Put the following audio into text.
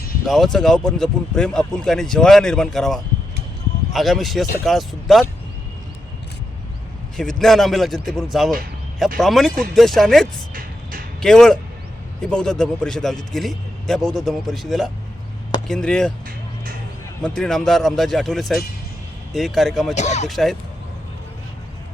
गावाचं गावपण जपून प्रेम, आपुलकी आणि जिव्हाळा निर्माण करावा. आगामी सिंहस्थ काळातसुद्धा हे विज्ञान आम्हाला जनतेपर्यंत जावं ह्या प्रामाणिक उद्देशानेच केवळ ही बौद्ध धम्म परिषद आयोजित केली. या बौद्ध धम्म परिषदेला केंद्रीय मंत्री नामदार रामदासजी आठवले साहेब हे कार्यक्रमाचे अध्यक्ष आहेत.